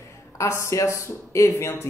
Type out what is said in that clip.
Acesso, evento.